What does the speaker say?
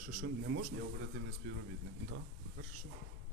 Що, не можна? Я оперативний співробітник. Да, хорошо.